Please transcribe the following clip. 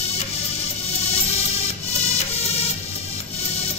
(no speech)